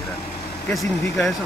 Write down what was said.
¿Qué significa eso?